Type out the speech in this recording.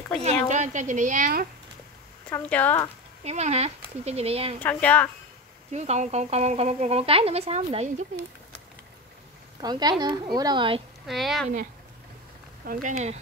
Có dao. Cho chị đi ăn. Xong chưa? Em ăn hả? Thì cho chị đi ăn. Xong chưa? Chưa, còn một cái nữa mới xong, đợi một chút đi. Còn cái nữa. Ủa đâu rồi? Nè. Đây nè. Còn cái này nè.